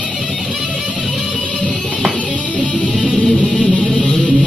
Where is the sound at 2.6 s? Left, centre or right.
Left.